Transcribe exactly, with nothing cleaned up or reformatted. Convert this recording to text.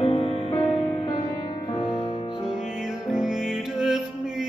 He leadeth me.